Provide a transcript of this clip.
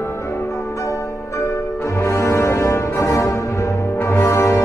(no speech)